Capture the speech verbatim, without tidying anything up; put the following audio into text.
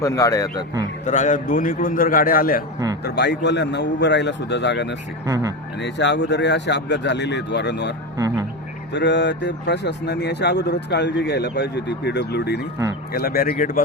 पण गाड्या येतात, हं. तर आ- दोन्हीकडून जर गाड्या आल्या हं. तर बाईकवाल्यांना उभं राहायला सुद्धा जागा नसते. हं, हं. आणि याच्या अगोदर असे अपघात झालेले आहेत वारंवार. हं, हं. तर अ, ते प्रशासनाने याच्या अगोदरच काळजी घ्यायला पाहिजे होती पीडब्ल्यूडीनी. हं. याला बॅरिगेट.